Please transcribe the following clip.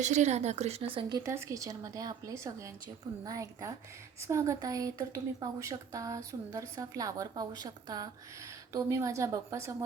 श्री राधाकृष्ण संगीतास किचनमध्ये आपले सगळ्यांचे पुन्हा एकदा स्वागत आहे. तर तुम्ही पाहू शकता, सुंदरसा फ्लावर पाहू शकता. तो मी माझ्या बाप्पासमोर.